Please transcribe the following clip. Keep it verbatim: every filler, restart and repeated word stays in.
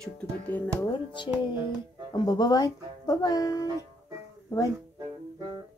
شوک تو بوده نور چه. ام بابا بای بای بای.